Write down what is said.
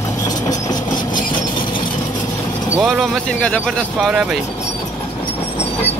Volvo machine का जबरदस्त power है भाई।